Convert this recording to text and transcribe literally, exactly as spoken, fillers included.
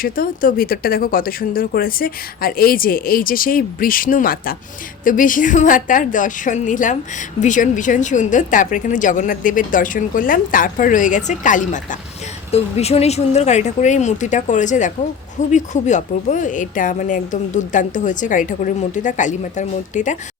তো তো ভিতরটা দেখো কত সুন্দর করেছে। আর এই যে এই যে সেই বিষ্ণু মাতা, তো বিষ্ণু মাতার দর্শন নিলাম, ভীষণ ভীষণ সুন্দর। তারপর এখানে জগন্নাথ দেবের দর্শন করলাম, তারপর রয়ে গেছে কালী মাতা। তো ভীষণই সুন্দর কালী ঠাকুরের এই মূর্তিটা করেছে, দেখো খুবই খুবই অপূর্ব। এটা মানে একদম দুর্দান্ত হয়েছে কালী ঠাকুরের মূর্তিটা, কালী মাতার মূর্তিটা।